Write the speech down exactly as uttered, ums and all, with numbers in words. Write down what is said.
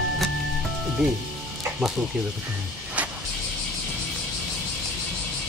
Ini masuk ke ketemu.